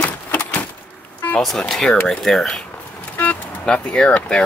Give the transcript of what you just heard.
Also a tear right there. Not the air up there.